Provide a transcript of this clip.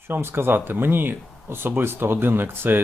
Що вам сказати? Мені особисто годинник цей.